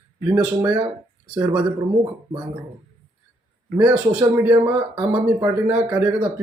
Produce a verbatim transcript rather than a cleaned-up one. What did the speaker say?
લીના સોમૈયા, શહેર ભાજપ પ્રમુખ, માંગરોળ. મેં સોશિયલ મીડિયામાં આમ આદમી પાર્ટીના કાર્યકર્તા.